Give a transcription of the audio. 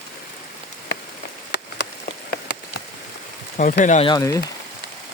ဟောထိတ်နာရောက်နေပြီ။